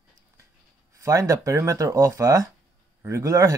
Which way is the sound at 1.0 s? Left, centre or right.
Right.